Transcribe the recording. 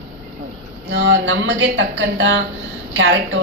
ನಮಗೆ ತಕ್ಕಂಥ ಕ್ಯಾರೆಕ್ಟರ್.